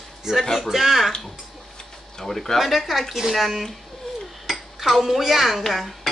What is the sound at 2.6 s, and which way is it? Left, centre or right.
Speech, centre.